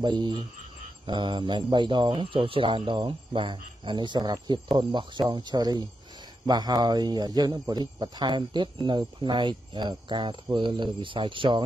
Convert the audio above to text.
3 មិនមែន3ដងចូលច្រើនដងបាទអានេះសម្រាប់ភាពធន់របស់ខ្យង Cherry បាទហើយយើងនឹងពង្រីកបន្ថែមទៀតនៅផ្នែកការធ្វើលើវិស័យខ្យង។